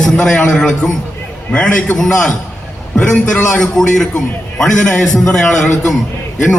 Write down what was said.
சிந்தனையாளர்களுக்கும் மேடைக்கு முன்னால் பெருந்திரளாக கூடியிருக்கும் மனிதநேய சிந்தனையாளர்களுக்கும்.